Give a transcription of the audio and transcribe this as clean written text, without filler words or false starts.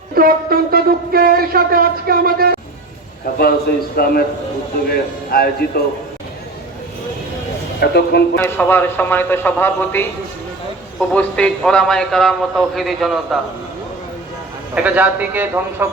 অত্যন্ত দুঃখের সাথে আজকে আমাদের হেফাজতে ইসলামের উদ্যোগে আয়োজিত এতক্ষণ সভার সম্মানিত সভাপতি, উপস্থিত ওলামায়ে কেরাম ও তৌহিদি জনতা, একটা জাতিকে ধ্বংস।